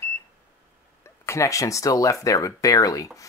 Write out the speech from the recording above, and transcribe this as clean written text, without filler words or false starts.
Connection still left there, but barely.